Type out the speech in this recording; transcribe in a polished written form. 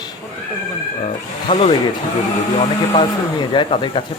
ভালো লেগেছে। যদি বলি, অনেকে পার্সেল নিয়ে যায়, তাদের কাছে।